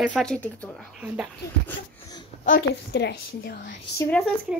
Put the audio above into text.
El face TikTok acum, da. Ok, dragilor. Și vreau să-mi scrieți.